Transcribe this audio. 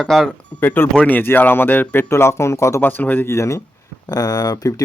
টাকার পেট্রোল ভরে নিয়েছি। আর আমাদের পেট্রোল এখন কত পার্সেন্ট হয়েছে কি জানি, 50।